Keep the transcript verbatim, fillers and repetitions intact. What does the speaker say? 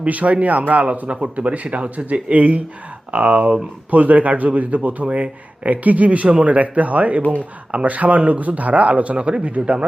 বিষয় নিয়ে আমরা আলোচনা করতে পারি সেটা হচ্ছে যে এই ফৌজদারি কার্যবিধিতে প্রথমে কি কি বিষয় মনে রাখতে হয় এবং আমরা সামান্য কিছু ধারা আলোচনা করে ভিডিওটা আমরা।